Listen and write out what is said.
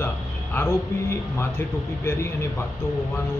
આરોપી માથે ટોપી પહેરી અને ભાગતો હોવાનું.